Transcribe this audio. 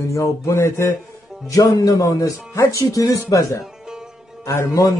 دنیا بنه ته جان نمانست، هرچی تونست بزه. ارمان.